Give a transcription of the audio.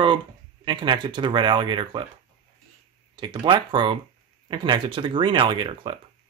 Probe and connect it to the red alligator clip. Take the black probe and connect it to the green alligator clip.